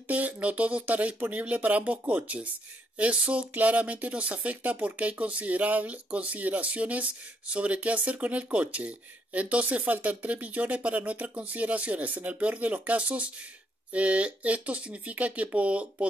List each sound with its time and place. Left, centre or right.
0.1 s speech: right